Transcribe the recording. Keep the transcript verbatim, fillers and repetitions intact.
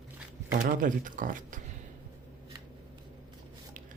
Порада від карт.